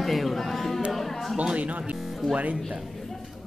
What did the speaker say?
Euros. Pongo dinero aquí, 40.